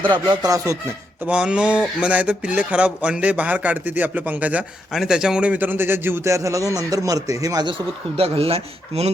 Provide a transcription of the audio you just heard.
तर आपल्याला त्रास होत नाही. तर भावांनो, मग नाही तर पिल्ले खराब अंडे बाहेर काढते ती आपल्या पंखाच्या आणि त्याच्यामुळे मित्रांनो, त्याच्यात जीव तयार झाला, तो नंतर मरते. हे माझ्यासोबत खूपदा घडलं आहे म्हणून.